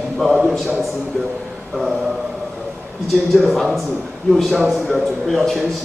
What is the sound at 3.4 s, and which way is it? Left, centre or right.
A man's voice, centre.